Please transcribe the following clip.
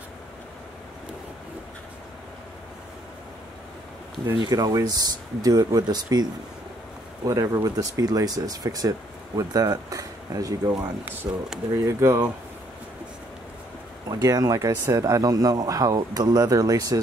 Then you could always do it with the speed, whatever, with the Speedlaces, fix it with that as you go on. So there you go. Again, like I said, I don't know how the leather laces